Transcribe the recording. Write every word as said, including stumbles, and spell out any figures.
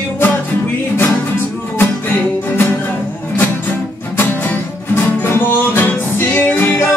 What we can do, baby. Come on and sing it.